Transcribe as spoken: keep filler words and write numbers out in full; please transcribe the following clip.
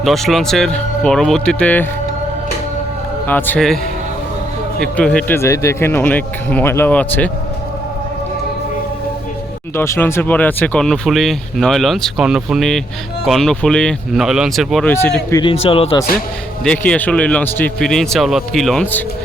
দশ লঞ্চের পরবর্তীতে আছে, একটু হেঁটে যাই, দেখেন অনেক ময়লাও আছে। দশ লঞ্চের পরে আছে কর্ণফুলী নয় লঞ্চ। কর্ণফুলী কর্ণফুলী নয় লঞ্চের পর রয়েছে এটি প্রিন্স আওলাদ আছে। দেখি আসলে এই লঞ্চটি প্রিন্স আওলাদ কি লঞ্চ।